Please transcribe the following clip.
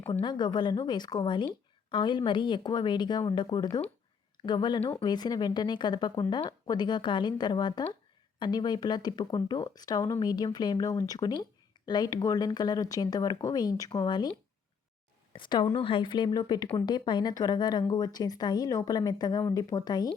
కున్న గవ్వలను వేసుకోవాలి. ఆయిల్ మరీ ఎక్కువ వేడిగా ఉండకూడదు. గవ్వలను వేసిన వెంటనే కదపకుండా కొద్దిగా కాలిన తర్వాత అన్ని వైపులా తిప్పుకుంటూ స్టవ్ను మీడియం ఫ్లేమ్లో ఉంచుకుని light golden colour వచ్చేంత వరకు వేయించుకోవాలి. స్టవ్ను హై ఫ్లేమ్లో పెట్టుకుంటే పైన త్వరగా రంగు వచ్చేస్తాయి, లోపల మెత్తగా ఉండిపోతాయి.